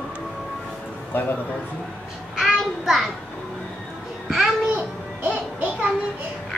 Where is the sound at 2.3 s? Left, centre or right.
Centre.